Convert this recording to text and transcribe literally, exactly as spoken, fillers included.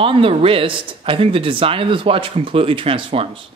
On the wrist, I think the design of this watch completely transforms.